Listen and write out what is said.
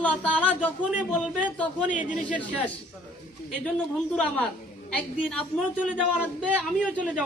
আল্লাহ তাআলা যখনই বলবে তখনই এই জিনিসের শেষ। এই জন্য বন্ধুরা আমার, একদিন আপনারও চলে যাওয়া লাগবে, আমিও চলে যাওয়া।